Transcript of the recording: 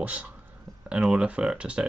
in order for it to stay.